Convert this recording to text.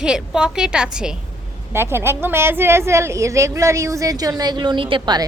Pocket আছে। দেখেন, একদম as usual regular ইউজের জন্য এগুলো নিতে পারেন।